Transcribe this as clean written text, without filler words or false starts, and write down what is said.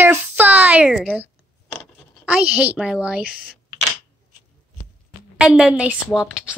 You're fired. I hate my life. And then they swapped.